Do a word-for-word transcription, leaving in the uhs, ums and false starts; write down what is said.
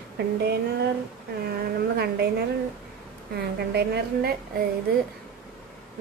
Container നമ്മൾ container കണ്ടെയ്നറിന്റെ ഇത്.